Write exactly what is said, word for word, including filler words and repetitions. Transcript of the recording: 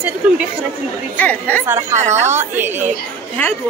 هذوك المبخرات اللي آه صراحة رائعين. هادو.